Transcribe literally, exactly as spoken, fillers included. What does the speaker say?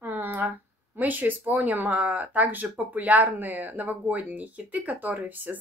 Мы еще исполним а, также популярные новогодние хиты, которые все